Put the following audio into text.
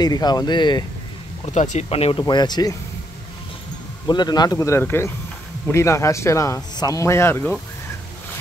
ரிஹா வந்து கொடுத்தாச்சு, பண்ணை விட்டு போயாச்சு. புல்லட்டு நாட்டு குதிரை இருக்குது. முடியெல்லாம் ஹேர் ஸ்டைலாம் செம்மையாக இருக்கும்.